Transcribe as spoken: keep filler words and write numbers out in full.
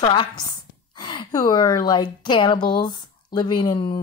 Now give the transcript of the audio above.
Tribes who are like cannibals living in.